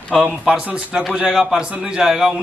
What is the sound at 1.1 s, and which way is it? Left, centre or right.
A man's voice, centre.